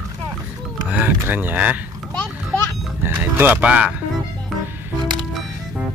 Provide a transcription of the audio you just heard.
Wah, keren ya. Nah, itu apa?